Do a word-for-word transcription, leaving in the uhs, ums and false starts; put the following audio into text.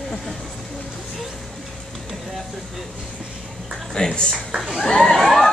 Thanks.